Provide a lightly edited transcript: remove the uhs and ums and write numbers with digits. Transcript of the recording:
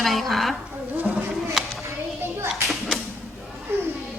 อะไรคะ ไปด้วย